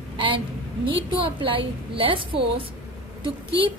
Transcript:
and need to apply less force to keep